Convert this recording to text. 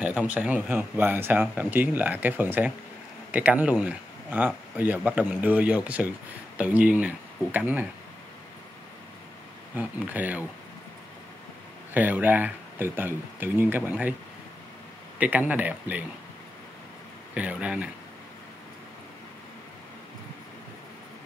Hệ thống sáng luôn, phải không? Và sao? Thậm chí là cái phần sáng, cái cánh luôn nè. Đó, bây giờ bắt đầu mình đưa vô cái sự tự nhiên nè của cánh nè. Đó, mình khều khều ra từ từ, tự nhiên các bạn thấy cái cánh nó đẹp liền. Khều ra nè.